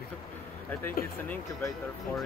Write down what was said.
I think it's an incubator for